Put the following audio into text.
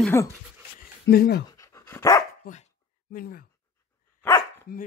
Monroe. Monroe. What? Monroe.